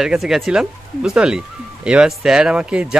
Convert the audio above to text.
স্যারের কাছে গেছিলাম, বুঝতে পারলি? এবার স্যার আমাকে যা